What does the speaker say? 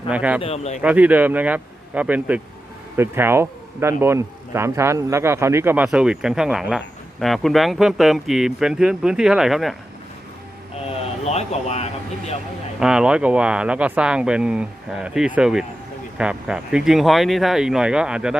นะครับ ที่เดิมเลย ก็ที่เดิมนะครับ ก็เป็นตึกแถวด้านบน 3 ชั้น แล้วก็คราวนี้ก็มา service กันข้างหลังละนะครับคุณแบงค์เพิ่มเติมกี่เป็นพื้นที่เท่าไหร่ครับเนี่ย 100กว่าวาครับนิดเดียวไม่ใหญ่ 100กว่าวาแล้วก็สร้างเป็นที่ service ครับครับจริงๆห้อยนี้ถ้าอีกหน่อยก็อาจจะได้